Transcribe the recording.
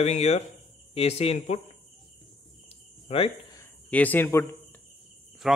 Having your AC input, right? AC input from